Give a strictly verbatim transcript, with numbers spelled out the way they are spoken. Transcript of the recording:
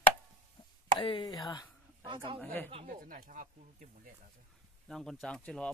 Ei ha ai kam he nang kon chang chi lo.